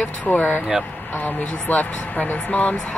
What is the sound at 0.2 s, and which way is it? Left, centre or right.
Speech, left.